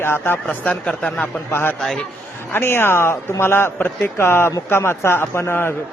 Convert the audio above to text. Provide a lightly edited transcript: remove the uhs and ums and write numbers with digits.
आता प्रस्थान करताना आपण पाहत आहे आणि तुम्हाला प्रत्येक मुक्कामाचा आपण.